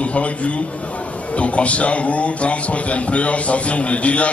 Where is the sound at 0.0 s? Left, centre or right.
Left.